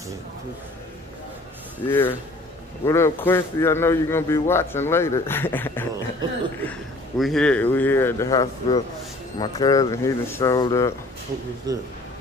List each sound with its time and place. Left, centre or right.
1.9 s a man's voice: centre
11.7 s a man's voice: centre